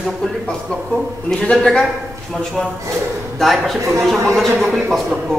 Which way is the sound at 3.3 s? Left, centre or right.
Centre.